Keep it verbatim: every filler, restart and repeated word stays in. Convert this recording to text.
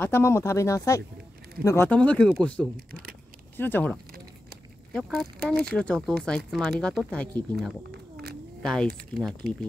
頭も食べなさい。なんか頭だけ残しとん。シロちゃんほら。よかったね、シロちゃん。お父さんいつもありがとうって。はい、きびなご。大好きなきび。